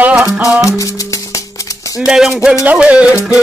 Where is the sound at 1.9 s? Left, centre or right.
Centre.